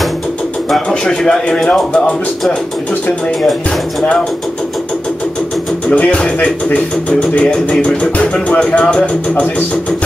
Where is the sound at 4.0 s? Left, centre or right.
Centre.